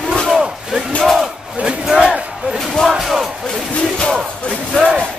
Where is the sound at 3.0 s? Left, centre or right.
Centre.